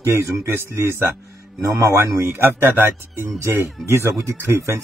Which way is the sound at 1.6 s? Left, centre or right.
Right.